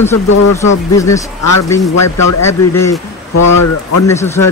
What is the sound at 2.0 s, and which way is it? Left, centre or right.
A man's voice, left.